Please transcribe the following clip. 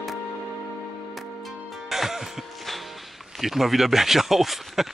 Geht mal wieder bergauf.